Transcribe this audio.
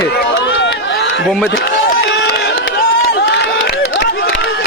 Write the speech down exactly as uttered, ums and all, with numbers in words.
Bombay.